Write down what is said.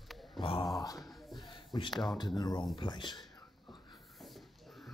Ah, we started in the wrong place.